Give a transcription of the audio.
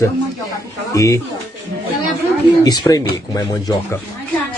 E espremer, como é mandioca.